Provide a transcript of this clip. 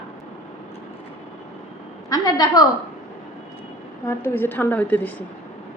আমরা দেখো। আর তো ওই যে ঠান্ডা হইতে দিছি।